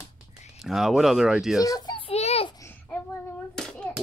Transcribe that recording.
What other ideas? He wants to see this. I really want to see it.